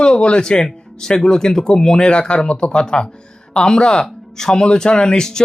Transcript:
বলেছেন সেগুলো কিন্তু খুব মনে রাখার মতো কথা। আমরা সমালোচনা নিশ্চয়।